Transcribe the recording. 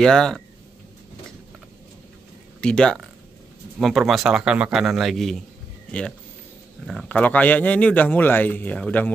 Dia tidak mempermasalahkan makanan lagi ya. Nah, kalau kayaknya ini udah mulai ya, udah.